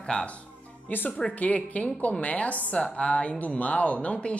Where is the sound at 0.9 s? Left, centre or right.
Left.